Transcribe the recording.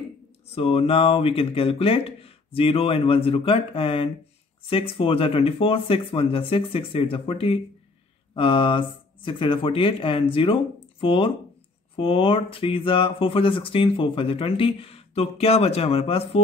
So now we can calculate 0 and 1 0 cut, and 6 4 are 24, 6 1 are 6, 6 8 are 40, 6 8 are 48 and 0 4 4 3 are 4 4 are 16, 4 5 are 20। तो क्या बचा हमारे पास?